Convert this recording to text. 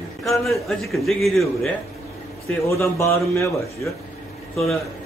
Karnı acıkınca geliyor buraya. İşte oradan bağırmaya başlıyor. Sonra